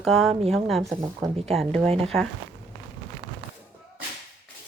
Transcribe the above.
ก็มีห้องน้ำสำหรับคนพิการด้วยนะคะ